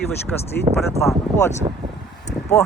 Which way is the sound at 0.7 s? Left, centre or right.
Right.